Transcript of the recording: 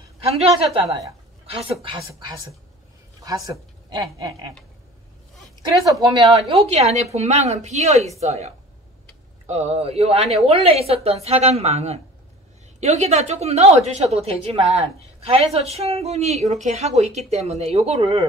강조하셨잖아요. 가습, 가습, 가습, 가습. 예. 그래서 보면 여기 안에 분망은 비어 있어요. 요 안에 원래 있었던 사각망은 여기다 조금 넣어 주셔도 되지만 가에서 충분히 이렇게 하고 있기 때문에 요거를.